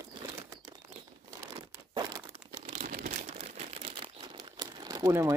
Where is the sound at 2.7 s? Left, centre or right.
Right.